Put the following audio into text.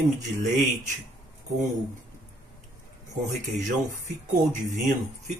De leite com requeijão ficou divino, ficou.